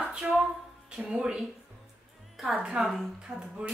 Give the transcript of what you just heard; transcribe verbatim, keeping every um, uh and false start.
Marchio Kemuri? Cadbury. Cadbury.